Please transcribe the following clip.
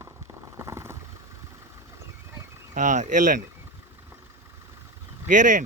వెళ్ళండి, గేరేయండి.